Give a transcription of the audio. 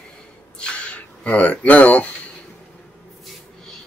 Alright, now.